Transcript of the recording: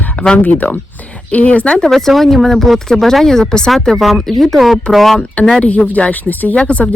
вам відео. І знаєте, от сьогодні в мене було таке бажання записати вам відео про енергію вдячності, як завдяки